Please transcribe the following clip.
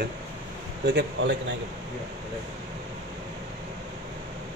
Oke, oleh naik. Iya. Oleh.